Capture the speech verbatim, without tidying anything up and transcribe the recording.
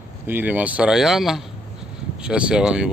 Вильяма Сарояна. Сейчас я вам его